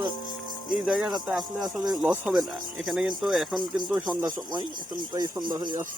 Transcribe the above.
এই জায়গাটাতে আসলে আসলে লস হবে না। এখানে কিন্তু এখন কিন্তু সন্ধ্যার সময়, এখন প্রায় সন্ধ্যা হয়ে আসছে।